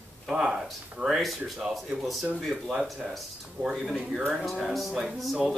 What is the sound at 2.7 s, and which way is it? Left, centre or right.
Speech, centre.